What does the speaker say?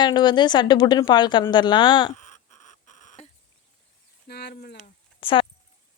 வந்து சட்டு புட்டுன்னு பால் கறந்துடலாம். நார்மலா.